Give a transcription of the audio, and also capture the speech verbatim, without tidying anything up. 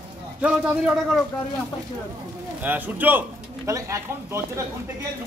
চলো তাড়াতাড়ি অর্ডার করো, গাড়ি রাস্তা। সূর্য, তাহলে এখন দরজাটা খুলতে গিয়ে।